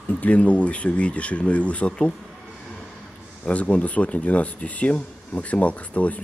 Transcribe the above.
Длину вы все видите, ширину и высоту. Разгон до сотни 12,7, максималка 180.